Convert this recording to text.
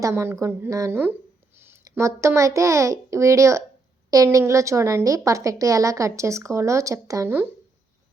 అనుకుంటున్నాను. మొత్తం అయితే వీడియో ఎండింగ్లో చూడండి, పర్ఫెక్ట్గా ఎలా కట్ చేసుకోవాలో చెప్తాను.